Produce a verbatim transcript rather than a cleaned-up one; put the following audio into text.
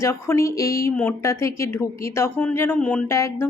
যখনই এই মোড়টা থেকে ঢুকি তখন যেন মনটা একদম।